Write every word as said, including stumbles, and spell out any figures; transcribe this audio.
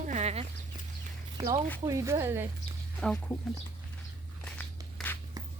หา ร้องคุยด้วยเลย เอาคุมา